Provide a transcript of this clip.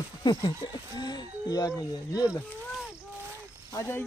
ये आ गई है, ये लो आ जाइए।